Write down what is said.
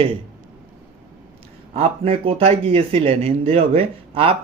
আপনি কোথায় গিয়েছিলেন? হিন্দি হবে আপ।